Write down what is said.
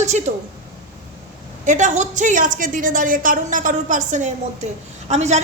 বলছি তো, এটা হচ্ছেই আজকের দিনে দাঁড়িয়ে কারুর না কারুর পার্সনের মধ্যে। আমি জানি।